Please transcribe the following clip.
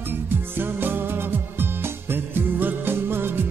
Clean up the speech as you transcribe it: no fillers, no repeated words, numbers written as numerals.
සමාව පැතුවත් මගේ.